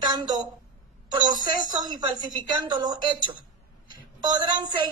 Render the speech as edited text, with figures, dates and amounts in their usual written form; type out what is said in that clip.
Dando procesos y falsificando los hechos. Podrán seguir.